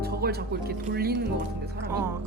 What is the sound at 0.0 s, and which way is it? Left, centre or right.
Speech, right.